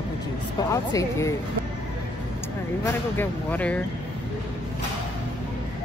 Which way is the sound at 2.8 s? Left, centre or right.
Centre.